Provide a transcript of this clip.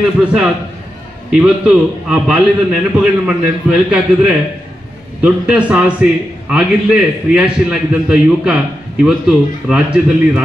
ಪ್ರಸಾದ್ ಇವತ್ತು ಆ ಬಾಲ್ಯದ ನೆನಪುಗಳನ್ನ ಮೆಲುಕಾಕಿದ್ರೆ ದೊಡ್ಡ ಸಾಹಸಿ ಆಗಿಲ್ಲೇ ಕ್ರಿಯಾಶೀಲನಾಗಿದ್ದಂಥ ಯುವಕ ಇವತ್ತು ರಾಜ್ಯದಲ್ಲಿ.